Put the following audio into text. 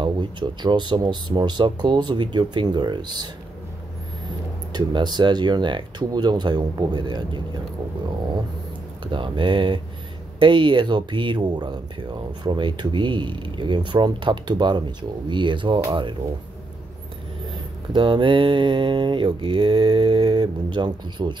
나오고 있죠. Draw some small circles with your fingers to massage your neck. to부정사 용법에 대한 얘기할 거고요. 그 다음에 A에서 B로 라는 표현, from A to B. 여기는 from top to bottom이죠. 위에서 아래로. 그 다음에 여기에 문장 구조.